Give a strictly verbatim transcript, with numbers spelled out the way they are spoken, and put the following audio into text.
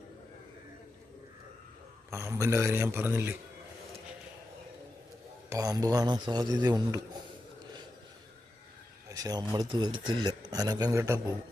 പാമ്പിന്റെ കാര്യം ഞാൻ പറഞ്ഞില്ലേ, പാമ്പ് കാണാൻ സാധ്യതയുണ്ട്. പക്ഷെ നമ്മളടുത്ത് വരത്തില്ല, അനക്കം കേട്ടാൽ പോകും.